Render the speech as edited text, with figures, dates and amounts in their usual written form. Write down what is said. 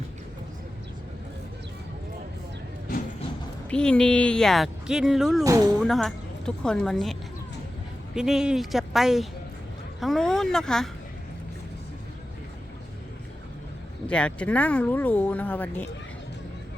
พี่นีอยากกินหรูๆนะคะ ทุกคนวันนี้ พี่นีจะไป ทางนู้นนะคะ อยากจะนั่งหรูๆนะคะวันนี้